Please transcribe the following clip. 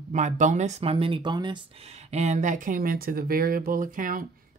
My bonus, my mini bonus, and that came into the variable account.